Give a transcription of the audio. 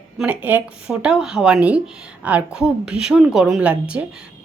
মানে এক ফোঁটাও হাওয়া নেই, আর খুব ভীষণ গরম লাগছে।